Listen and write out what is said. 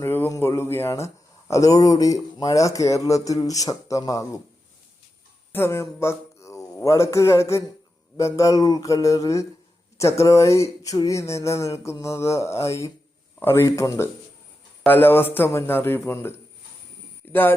രൂപം കൊള്ളുകയാണ്. അതോടുകൂടി മഴ കേരളത്തിൽ ശക്തമാകും. സമയം വടക്ക് കിഴക്കൻ ബംഗാൾ ഉൾക്കടലിൽ ചക്രവായു ചുഴി നിലനിൽക്കുന്നതായി അറിയിപ്പുണ്ട്. കാലാവസ്ഥ മുന്നറിയിപ്പുണ്ട്. ഇത്.